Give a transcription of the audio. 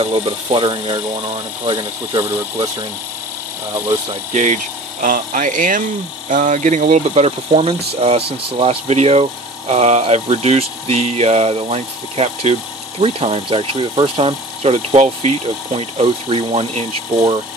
A little bit of fluttering there going on. I'm probably going to switch over to a glycerin low side gauge. I am getting a little bit better performance since the last video. I've reduced the length of the cap tube 3 times actually. The first time started 12 feet of 0.031 inch bore.